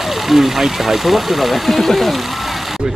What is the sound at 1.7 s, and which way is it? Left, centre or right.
Speech, centre.